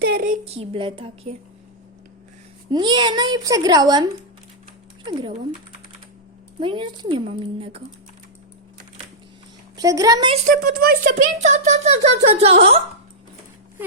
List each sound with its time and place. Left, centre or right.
0.0 s a sound: right
0.5 s a woman's voice: right
2.6 s a woman's voice: centre
6.6 s a woman's voice: right
9.7 s a woman's voice: centre